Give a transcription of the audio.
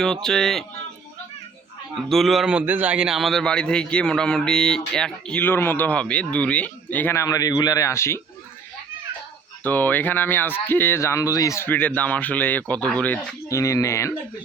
হচ্ছে দলুয়ার মধ্যে, যা কিনা আমাদের বাড়ি থেকে মোটামুটি 1 কিলোর মতো হবে দূরে। এখানে আমরা রেগুলারে আসি। তো এখানে আমি আজকে জানবো যে স্পিডের দাম আসলে কত করে ইনি নেন।